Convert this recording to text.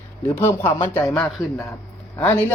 หรือเพิ่มความมั่นใจมากขึ้นนะครับในเรื่อง